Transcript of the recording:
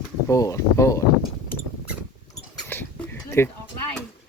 โพดโพด ถึก ออกไล่